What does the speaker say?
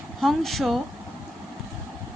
Hansa.